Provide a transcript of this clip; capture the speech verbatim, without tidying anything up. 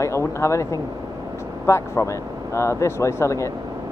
I wouldn't have anything back from it. Uh, this way, selling it.